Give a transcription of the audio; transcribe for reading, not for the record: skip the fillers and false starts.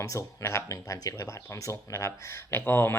อมส่งนะครับ 1,700 บาทพร้อมส่งนะครับ แล้วก็มา